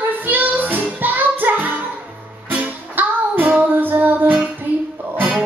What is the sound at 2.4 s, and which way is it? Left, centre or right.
Music, right.